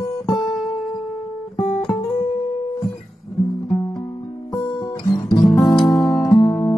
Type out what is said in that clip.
(no speech)